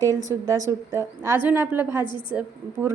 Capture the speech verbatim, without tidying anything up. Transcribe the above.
तेलसुद्धा सुटतं. अजून आपलं भाजीचं पूर्ण.